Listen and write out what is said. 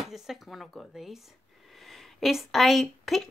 The second one I've got these. It's a